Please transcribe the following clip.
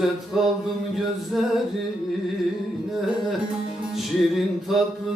Kaldım gözlerine, şirin tatlı.